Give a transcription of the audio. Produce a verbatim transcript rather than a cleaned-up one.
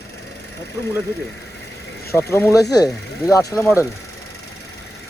সতেরো মূলে থেকে। সতেরো মূল হয়েছে, দুই হাজার আট সালের মডেল।